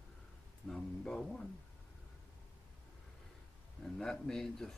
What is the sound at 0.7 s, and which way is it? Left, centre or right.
Speech, centre.